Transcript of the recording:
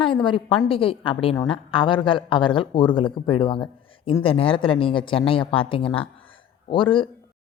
இந்த மாதிரி பண்டிகை அப்படின்னோடனே அவர்கள் அவர்கள் ஊர்களுக்கு போயிடுவாங்க. இந்த நேரத்தில் நீங்கள் சென்னையை பார்த்தீங்கன்னா ஒரு.